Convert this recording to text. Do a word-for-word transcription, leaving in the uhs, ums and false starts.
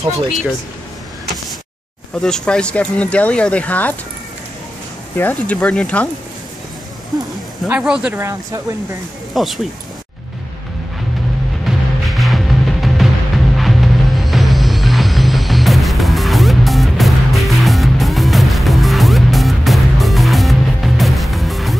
Hopefully it's good. Are those fries you got from the deli, are they hot? Yeah, did you burn your tongue? Mm-mm. No? I rolled it around so it wouldn't burn. Oh, sweet.